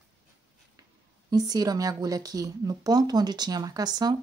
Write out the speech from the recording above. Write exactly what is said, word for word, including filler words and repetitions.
Insiro a minha agulha aqui no ponto onde tinha a marcação.